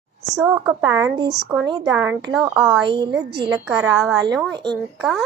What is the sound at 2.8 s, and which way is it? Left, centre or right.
Speech, centre.